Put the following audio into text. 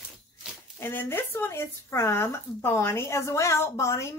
And then this one is from Bonnie as well, Bonnie